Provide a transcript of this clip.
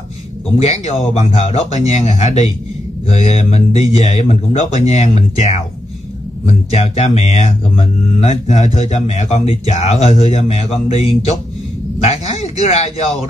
Cũng gán vô bàn thờ đốt cây nhang rồi hả đi. Rồi mình đi về mình cũng đốt cây nhang, mình chào cha mẹ, rồi mình nói thưa cha mẹ con đi chợ, thưa cha mẹ con đi một chút. Đại khái cứ ra vô.